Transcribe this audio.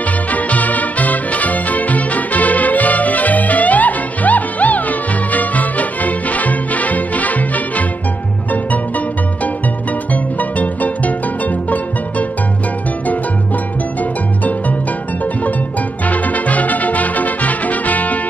(no speech)